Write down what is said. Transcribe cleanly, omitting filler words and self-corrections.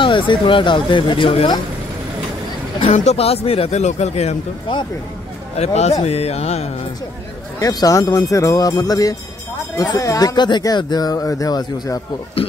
वैसे ही थोड़ा डालते हैं वीडियो वगैरह। हम तो पास में ही रहते हैं, लोकल के हैं हम तो। कहाँ पे? अरे पास में ही है, हाँ। आप शांत मन से रहो आप, मतलब ये कुछ दिक्कत है क्या अयोध्या वासियों से आपको?